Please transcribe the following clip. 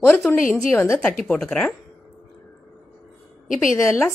ஒரு துண்டு இஞ்சியை வந்து தட்டி போட்டுக்கிறேன். இப்போ இதெல்லாம்